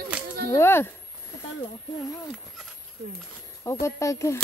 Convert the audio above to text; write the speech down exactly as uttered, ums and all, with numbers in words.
Ừ. Ok tay kia.